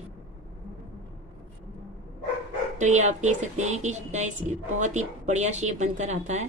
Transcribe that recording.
तो ये आप देख सकते हैं कि गाइस बहुत ही बढ़िया शेप बनकर आता है।